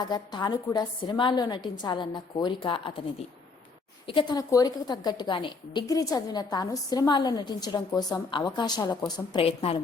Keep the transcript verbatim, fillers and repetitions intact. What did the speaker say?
తాను కూడా సినిమాల్లో నటించాలన్న కోరిక అతనిది. ఇక తన కోరికకు తగ్గట్టుగానే డిగ్రీ చదివిన తాను సినిమాల్లో నటించడం కోసం అవకాశాల కోసం ప్రయత్నాలు.